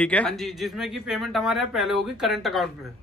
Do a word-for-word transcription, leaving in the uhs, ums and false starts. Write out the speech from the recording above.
ठीक है। हाँ जी, जिसमें की पेमेंट हमारे यहाँ पहले होगी करंट अकाउंट में।